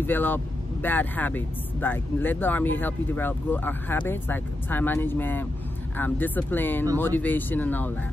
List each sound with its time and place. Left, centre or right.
0.0 s speech: centre